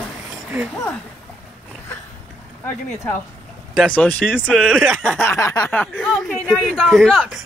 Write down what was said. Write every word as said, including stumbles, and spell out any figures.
All right, give me a towel. That's what she said. Okay, now you're Donald Duck.